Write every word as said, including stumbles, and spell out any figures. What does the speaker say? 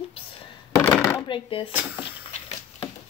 Oops. Don't break this.